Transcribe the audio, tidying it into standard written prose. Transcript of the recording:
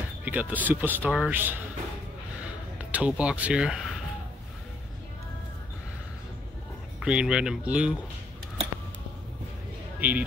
We got the Superstars, the toe box here. Green, red, and blue. $80.